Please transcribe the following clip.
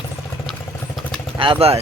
હા બસ.